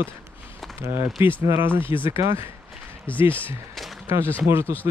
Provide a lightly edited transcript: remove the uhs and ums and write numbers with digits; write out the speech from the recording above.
Песни на разных языках. Здесь каждый сможет услышать.